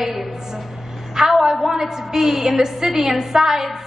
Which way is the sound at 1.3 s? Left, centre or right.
Centre.